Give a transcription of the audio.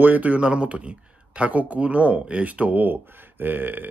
衛という名のもとに他国の人を、